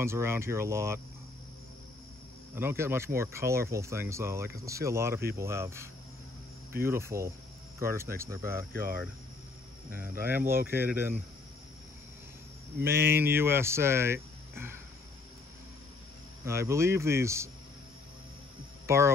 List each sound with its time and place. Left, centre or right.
0.0 s speech: centre
2.5 s speech: centre
8.7 s cricket: right
9.8 s speech: centre
12.8 s speech: centre
16.4 s speech: centre
18.9 s speech: centre